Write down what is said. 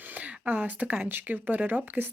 стаканчиків, переробки.